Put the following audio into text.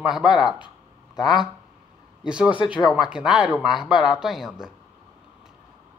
Mais barato, tá? E se você tiver o maquinário, mais barato ainda.